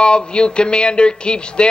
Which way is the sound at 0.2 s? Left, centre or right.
Left.